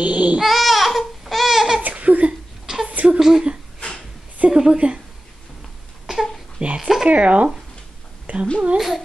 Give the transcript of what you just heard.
That's a girl. Come on.